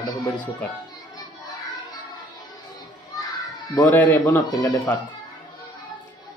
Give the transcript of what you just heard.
Dafa bari suukar. Boo reeree ba noppi nga defaat ko.